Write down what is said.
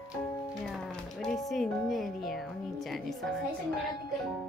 いやー、嬉しいね、リア。お兄ちゃんに触ってもらって。